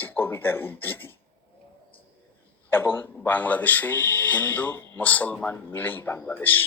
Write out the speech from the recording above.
কবিতার উদ্ধৃতি। এবং বাংলাদেশে হিন্দু মুসলমান মিলেই বাংলাদেশ।